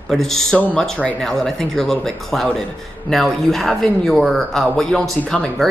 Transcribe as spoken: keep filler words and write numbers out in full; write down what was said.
But it's so much right now that I think you're a little bit clouded. Now, you have in your uh, What You Don't See Coming, very